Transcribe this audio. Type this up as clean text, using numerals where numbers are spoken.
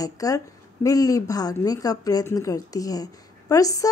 कहकर बिल्ली भागने का प्रयत्न करती है, पर सब।